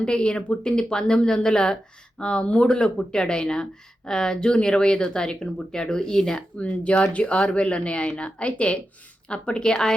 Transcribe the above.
అంటే ఈయన పుట్టింది 1903లో పుట్టాడు ఆయన. జూన్ 25వ తారీఖున పుట్టాడు ఈయన, జార్జ్ ఆర్వెల్ అనే ఆయన. అయితే అప్పటికే ఆయన.